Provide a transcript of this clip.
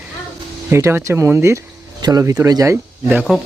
এটা হচ্ছে মন্দির, চলো ভিতরে যাই। দেখো।